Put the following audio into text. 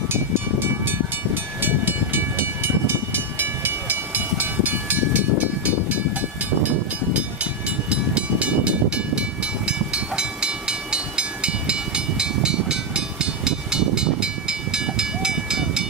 (no speech)